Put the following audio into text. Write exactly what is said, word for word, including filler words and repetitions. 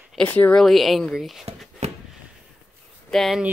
If you're really angry. Then